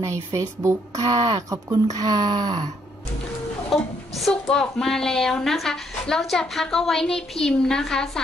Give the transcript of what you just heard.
ใน Facebook ค่ะ ขอบคุณค่ะ อบสุกออกมาแล้วนะคะ เราจะพักเอาไว้ในพิมพ์นะคะ